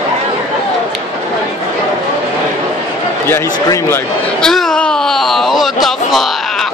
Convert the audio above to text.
Yeah, he screamed like, oh, what the fuck?